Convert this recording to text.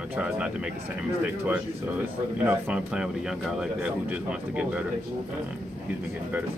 Tries not to make the same mistake twice. So it's fun playing with a young guy like that who just wants to get better. He's been getting better.